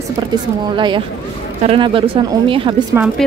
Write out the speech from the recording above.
Seperti semula ya, karena barusan Umi habis mampir.